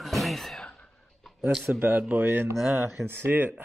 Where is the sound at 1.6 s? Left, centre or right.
Right.